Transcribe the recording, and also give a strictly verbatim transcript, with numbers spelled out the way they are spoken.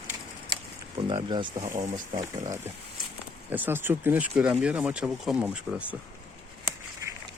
Bunlar biraz daha olması lazım herhalde. Esas çok güneş gören bir yer ama çabuk olmamış burası.